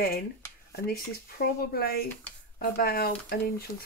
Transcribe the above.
Again, and this is probably about an inch or